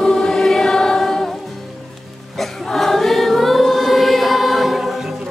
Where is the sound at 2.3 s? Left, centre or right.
Centre.